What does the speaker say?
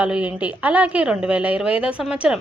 ఏంటి, అలాగే 2025 సంవత్సరం.